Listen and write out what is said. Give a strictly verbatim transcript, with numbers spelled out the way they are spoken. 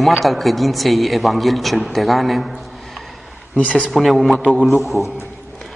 Al credinței evanghelice luterane, ni se spune următorul lucru.